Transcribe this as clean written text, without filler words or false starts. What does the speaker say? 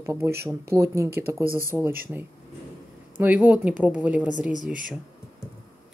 Побольше, он плотненький такой, засолочный. Но его вот не пробовали в разрезе еще.